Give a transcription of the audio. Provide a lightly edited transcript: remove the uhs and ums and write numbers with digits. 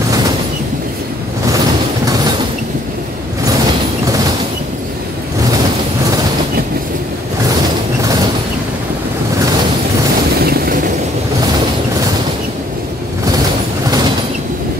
(no speech)